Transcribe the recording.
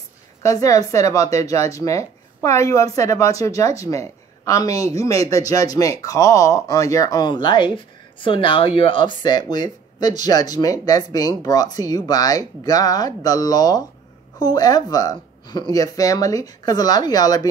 Because they're upset about their judgment. Why are you upset about your judgment? I mean, you made the judgment call on your own life. So now you're upset with the judgment that's being brought to you by God, the law, whoever, your family. Because a lot of y'all are being